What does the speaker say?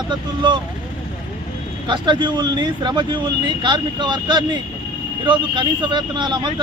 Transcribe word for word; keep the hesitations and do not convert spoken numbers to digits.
పద్ధతుల్లో కష్టజీవుల్ని, శ్రమజీవుల్ని, కార్మిక వర్గాన్ని ఈరోజు కనీస వేతనాలు అమలు.